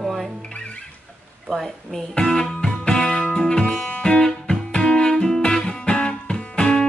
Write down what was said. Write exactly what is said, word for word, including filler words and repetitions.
One but me.